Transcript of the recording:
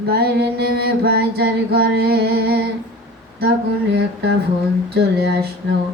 বাইরে নেমে পায়চারি করে, তখন একটা ফোন চলে আসলো।